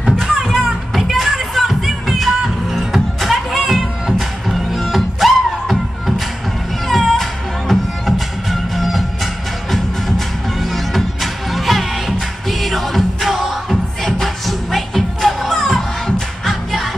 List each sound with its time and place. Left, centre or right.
0.0 s music: centre
0.7 s music: centre